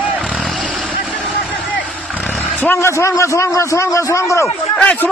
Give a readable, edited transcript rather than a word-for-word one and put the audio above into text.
সমান করো, সমান করো, সমান করো, সমান করো, সমান করো। এই।